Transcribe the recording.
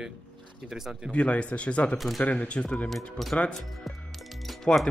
Interesante. Vila este așezată pe un teren de 500 de metri pătrați, foarte